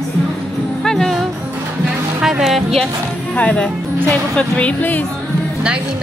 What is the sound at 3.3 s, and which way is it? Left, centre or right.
Speech, centre.